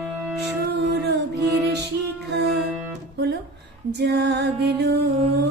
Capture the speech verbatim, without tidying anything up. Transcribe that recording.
সৌরভীর শিখা হলো জাগলো।